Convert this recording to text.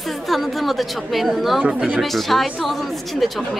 Sizi tanıdığıma da çok memnunum. Bugünüme Çok teşekkür ederiz. şahit olduğunuz için de çok memnunum.